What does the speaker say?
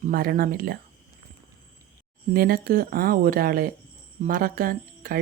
മരണമില്ല. നിനക്ക് ആ ഒരാളെ മറക്കാൻ.